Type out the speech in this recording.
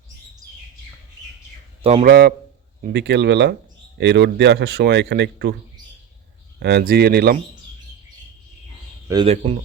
তো আমরা বিকেলবেলা এই রোড দিয়ে আসার সময় এখানে একটু জিরিয়ে নিলাম। এই দেখুন।